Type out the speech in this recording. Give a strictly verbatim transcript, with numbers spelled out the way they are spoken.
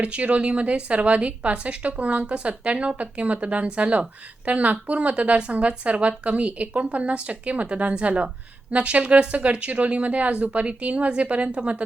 गडचिरोलीमध्ये सर्वाधिक पासष्ट पूर्णांक सत्त्याण्णव टक्के मतदान झालं, तर नागपूर मतदारसंघात सर्वात कमी एकोणपन्नास टक्के मतदान झालं. नक्षलग्रस्त गडचिरोलीमध्ये आज दुपारी तीन वाजेपर्यंत मतदान.